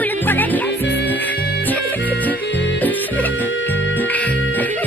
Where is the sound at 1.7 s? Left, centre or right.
Left.